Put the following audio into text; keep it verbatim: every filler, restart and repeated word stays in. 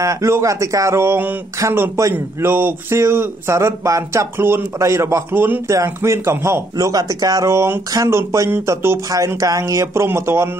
លោកអធិការរងខណ្ឌដូនពេញលោកសៀវសារឹទ្ធបានចាប់ខ្លួនប្តីរបស់ខ្លួនទាំងគ្មានកំហុស។ លោកអធិការរងខណ្ឌដូនពេញទទួលផែនការងារព្រហ្មទណ្ឌ។